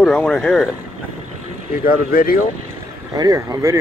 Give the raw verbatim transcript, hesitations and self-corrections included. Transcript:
I want to hear it. You got a video? Right here on video.